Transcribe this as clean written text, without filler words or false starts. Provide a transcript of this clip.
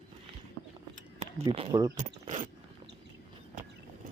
Bipor.